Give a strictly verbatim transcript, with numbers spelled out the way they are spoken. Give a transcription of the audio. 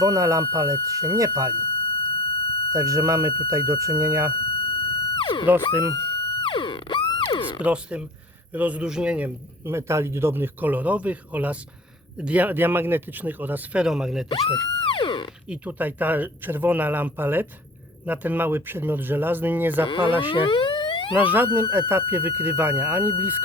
Czerwona lampa L E D się nie pali. Także mamy tutaj do czynienia z prostym, z prostym rozróżnieniem metali drobnych kolorowych oraz dia-, diamagnetycznych oraz ferromagnetycznych. I tutaj ta czerwona lampa L E D na ten mały przedmiot żelazny nie zapala się na żadnym etapie wykrywania, ani blisko.